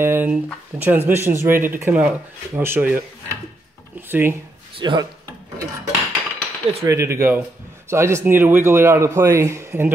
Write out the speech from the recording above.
And the transmission's ready to come out. I'll show you. See? See how it's ready to go. So I just need to wiggle it out of play and